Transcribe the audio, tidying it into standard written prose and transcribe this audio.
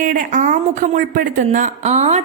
ആമുഖം ഉൾപ്പെടുത്തുന്ന ആ.